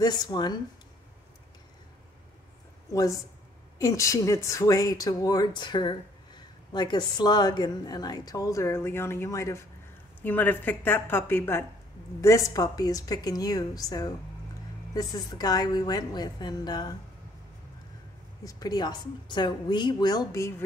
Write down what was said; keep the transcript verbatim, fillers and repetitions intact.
This one was inching its way towards her like a slug, and, and I told her, Leona, you might have you might have picked that puppy, but this puppy is picking you. So this is the guy we went with, and uh, he's pretty awesome. So we will be